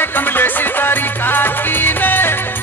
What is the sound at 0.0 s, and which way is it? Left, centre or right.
Music, left.